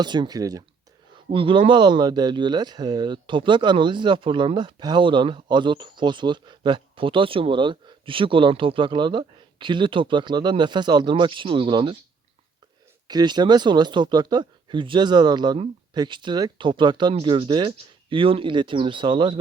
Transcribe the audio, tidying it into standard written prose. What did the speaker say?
Kalsiyum kireci. Uygulama alanları değerli üyeler, toprak analiz raporlarında pH oranı, azot, fosfor ve potasyum oranı düşük olan topraklarda kirli topraklarda nefes aldırmak için uygulanır. Kireçleme sonrası toprakta hücre zararlarını pekiştirerek topraktan gövdeye iyon iletimini sağlar.